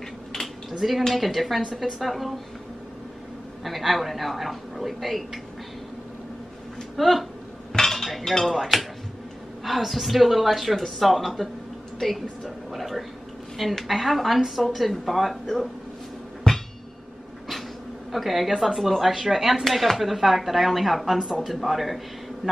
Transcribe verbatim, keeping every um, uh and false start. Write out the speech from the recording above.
Does it even make a difference if it's that little? I mean, I wouldn't know. I don't really bake. Oh. All right, you got a little extra. Oh, I was supposed to do a little extra of the salt, not the baking soda, whatever. And I have unsalted bot. Okay, I guess that's a little extra. And to make up for the fact that I only have unsalted butter,